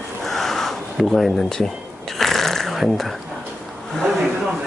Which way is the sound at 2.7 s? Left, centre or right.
Centre.